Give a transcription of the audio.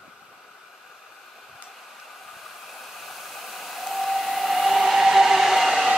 (no speech)